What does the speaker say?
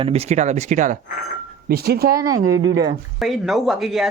અને બિસ્કીટ આલે, બિસ્કીટ આલે, બિસ્કીટ ખાય ને ગેડુડા. ભાઈ, 9 વાગી ગયા.